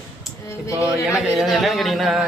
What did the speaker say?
இப்போ எனக்கு என்னன்னு கேட்டிங்கன்னா,